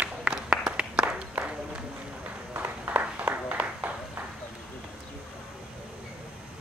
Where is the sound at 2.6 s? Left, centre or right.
Right.